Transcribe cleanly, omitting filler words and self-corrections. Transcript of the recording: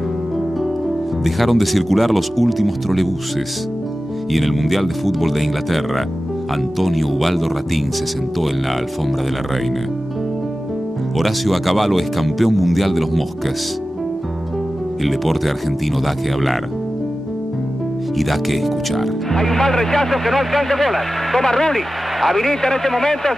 Dejaron de circular los últimos trolebuses y en el Mundial de Fútbol de Inglaterra, Antonio Ubaldo Rattín se sentó en la alfombra de la reina. Horacio Accavallo es campeón mundial de los moscas. El deporte argentino da que hablar y da que escuchar. Hay un mal rechazo que no alcanza bolas. Toma Rulli. Habilita en este momento.